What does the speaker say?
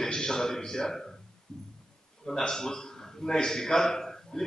De ce și-a dat demisia? Nu ne-a spus, nu ne-a explicat.